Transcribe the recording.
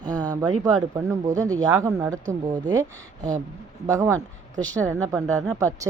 வழிபாடு பண்ணும்போது, அந்த யாகம் நடத்தும்போது பகவான் கிருஷ்ணர் என்ன பண்ணுறாருன்னா, பச்சை.